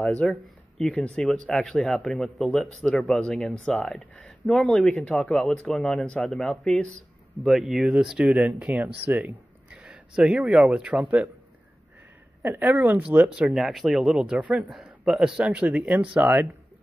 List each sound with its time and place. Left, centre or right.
0.0 s speech: centre
0.3 s speech: centre
6.0 s speech: centre
7.4 s speech: centre
8.4 s speech: centre
12.4 s a woman's voice: right
13.0 s speech: centre
14.7 s speech: centre